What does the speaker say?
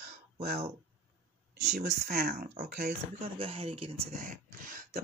Well, she was found, okay? So we're going to go ahead and get into that. The